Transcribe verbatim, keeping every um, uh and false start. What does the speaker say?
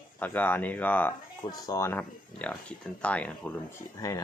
แล้วก็อันนี้ก็ could saw นะครับ เดี๋ยวขีดเส้นใต้กันผมลืมขีดให้นะ。